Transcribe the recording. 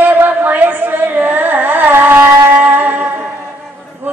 Maheshwar.